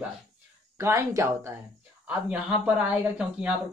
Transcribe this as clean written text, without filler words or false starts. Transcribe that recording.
बात, काइम क्या होता है? अब यहाँ पर आएगा क्योंकि यहाँ पर।